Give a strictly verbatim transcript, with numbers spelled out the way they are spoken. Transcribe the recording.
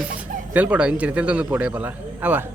ತೆಲ್ಪಡ ಇಂಚಿನ ತೆಲ್ತೊಂದು ಪೋಡೆ ಪಲ ಅವ.